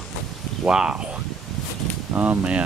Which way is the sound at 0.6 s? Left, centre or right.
Centre.